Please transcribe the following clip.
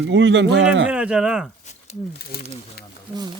오이 냄새 나네. 오이 냄새 나잖아. 오이 냄새 난다. 응.